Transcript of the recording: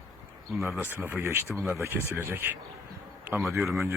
Bunlar da sınıfı geçti. Bunlar da kesilecek. Ama diyorum önce.